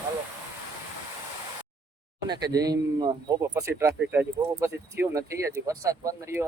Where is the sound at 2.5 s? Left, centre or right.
Centre.